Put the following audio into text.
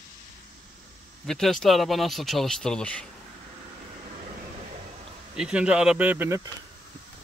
Vitesli araba nasıl çalıştırılır? İlk önce arabaya binip